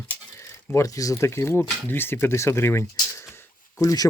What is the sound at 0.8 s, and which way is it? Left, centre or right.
Speech, left.